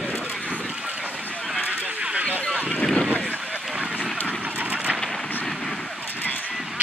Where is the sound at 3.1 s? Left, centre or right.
Left.